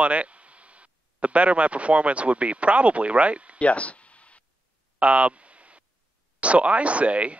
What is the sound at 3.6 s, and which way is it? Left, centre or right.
Speech, left.